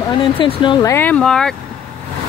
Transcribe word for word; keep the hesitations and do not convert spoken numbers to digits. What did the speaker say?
Unintentional landmark.